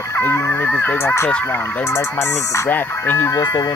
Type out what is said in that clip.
And you niggas, they gon' catch round. They murk my nigga rap, and he was so.